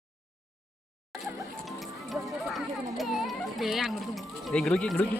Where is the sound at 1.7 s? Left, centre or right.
Centre.